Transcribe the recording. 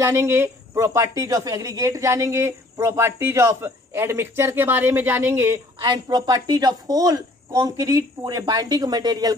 जानेंगे, properties of aggregate जानेंगे, properties of admixture के बारे में जानेंगे and properties of whole concrete, पूरे बाइंडिंग मटेरियल।